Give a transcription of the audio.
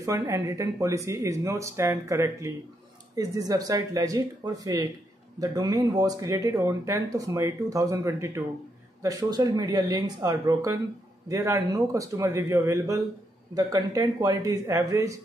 Refund and return policy is not stand correctly. Is this website legit or fake? The domain was created on 10th of May 2022. The social media links are broken. There are no customer review available. The content quality is average.